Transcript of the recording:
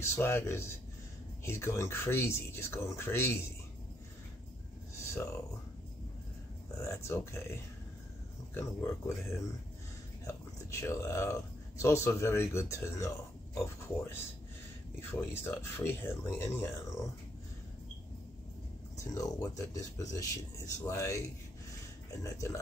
Swaggers, he's going crazy, just going crazy. So that's okay. I'm gonna work with him, help him to chill out. It's also very good to know, of course, before you start freehandling any animal, to know what their disposition is like and that they're not